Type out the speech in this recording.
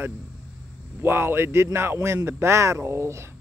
While it did not win the battle,